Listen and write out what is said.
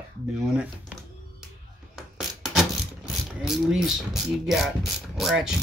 Doing it. At least you got ratchet.